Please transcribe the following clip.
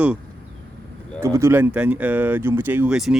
Kebetulan tanya, jumpa cikgu kat sini.